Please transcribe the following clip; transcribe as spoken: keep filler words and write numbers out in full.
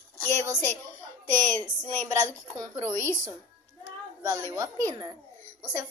E aí você ter se lembrado que comprou isso, valeu a pena. Você